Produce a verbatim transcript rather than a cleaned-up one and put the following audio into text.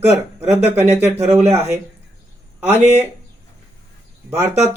कर रद्द करण्याचे ठरवले आहे आणि भारतात.